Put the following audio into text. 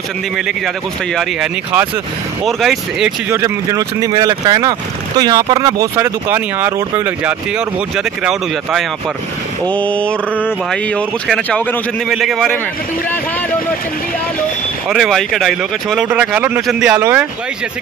नौचंदी मेले की ज़्यादा कुछ तैयारी है नहीं खास। और गाइस एक चीज़ और, जब नौचंदी मेला लगता है ना तो यहाँ पर ना बहुत सारे दुकान यहाँ रोड पर भी लग जाती है और बहुत ज़्यादा क्राउड हो जाता है यहाँ पर। और भाई और कुछ कहना चाहोगे नौचंदी मेले के बारे में? भटूरा खा लो, नौचंदी आ लो। अरे भाई का डायलॉग है, छोला भटूरा खा लो नौचंदी आ लो है। भाई जैसे।